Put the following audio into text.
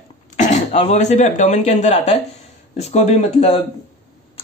और वो वैसे भी एब्डोमेन के अंदर आता है, इसको भी मतलब।